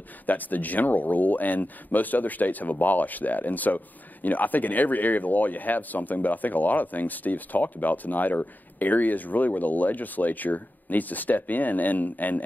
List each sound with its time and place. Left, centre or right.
0.3 s speech: left